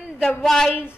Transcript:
The wise.